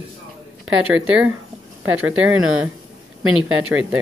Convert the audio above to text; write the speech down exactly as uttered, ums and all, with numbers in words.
Patch right there, patch right there, and a mini patch right there.